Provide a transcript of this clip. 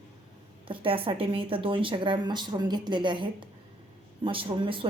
तर त्यासाठी मी इथं 200 ग्रॅम मशरूम घेतलेले आहेत. मशरूम मी स्वच्छ.